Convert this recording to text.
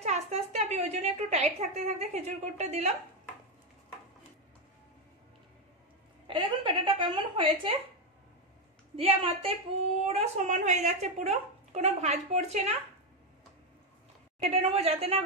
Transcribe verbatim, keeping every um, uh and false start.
আস্তে আস্তে আমি ওই জন্য একটু টাইট থাকতে থাকতে খেজুর গুড়টা দিলাম। এই দেখুন ব্যাটারটা কেমন হয়েছে, দিয়া মাত্রায় পুরো সমান হয়ে যাচ্ছে, পুরো কোনো ভাঁজ পড়ছে না। কেটে নেবো যাতে না।